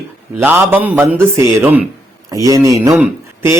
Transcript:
லாபம் வந்து சேரும். எனினும்.